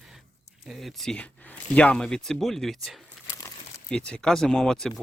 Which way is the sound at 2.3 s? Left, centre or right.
Centre.